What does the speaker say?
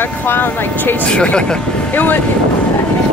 A clown like chasing me. It was.